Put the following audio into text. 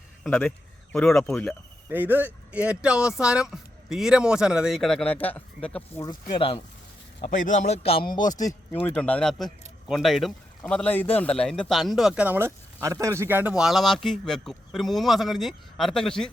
ഉണ്ടത് ഒരു കുഴപ്പമില്ല. ഇത് ഏറ്റവും അവസാനം തീരെ മോശമാണ്. ഈ കിടക്കണൊക്കെ ഇതൊക്കെ പുഴുക്കേടാണ്. അപ്പോൾ ഇത് നമ്മൾ കമ്പോസ്റ്റ് യൂണിറ്റ് ഉണ്ട്, അതിനകത്ത് കൊണ്ടിടും. മാത്രമല്ല ഇത് ഉണ്ടല്ലോ, അതിന്റെ തണ്ടുമൊക്കെ നമ്മൾ അടുത്ത കൃഷിക്കായിട്ട് വളമാക്കി വെക്കും. ഒരു 3 മാസം കഴിഞ്ഞ് അടുത്ത കൃഷി.